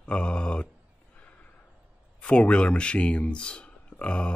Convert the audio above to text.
Four-wheeler machines.